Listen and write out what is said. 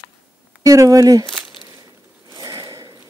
Ировали.